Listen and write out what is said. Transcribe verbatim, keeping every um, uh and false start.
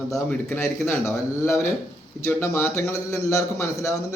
അതാ മിടുക്കനായിരിക്കുന്നുണ്ടോ എല്ലാവരും. കിച്ചൂട്ടന്റെ മാറ്റങ്ങളെല്ലാം എല്ലാവർക്കും മനസ്സിലാവുന്നുണ്ട്.